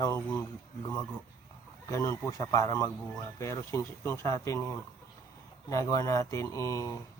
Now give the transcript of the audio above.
Lumago. Ganun po siya para magbunga. Pero since itong sa atin, eh, ginagawa natin eh,